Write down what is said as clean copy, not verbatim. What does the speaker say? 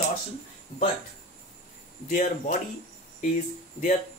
Urchin, but their body is their.